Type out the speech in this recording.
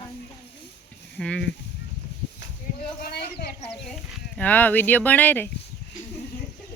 હા, વિડીયો બનાવી રે.